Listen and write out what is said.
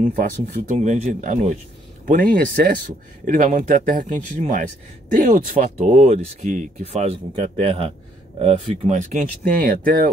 Não faça um frio tão grande à noite. Porém, em excesso, ele vai manter a terra quente demais. Tem outros fatores que fazem com que a terra fique mais quente? Tem, até.